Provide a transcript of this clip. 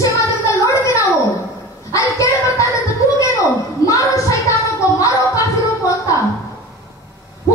ಮಾಧ್ಯಮದಲ್ಲಿ ನೋಡಿದ್ವಿ ನಾವು. ಅಲ್ಲಿ ಕೇಳಿ ಬರ್ತಾ ಇದ್ದಂತ ಕೂಗೇನು? ಮಾರೋ ಶೈತಾನಕ್ಕೋ, ಮಾರೋ ಕಾಫಿರೋಕೋ ಅಂತ.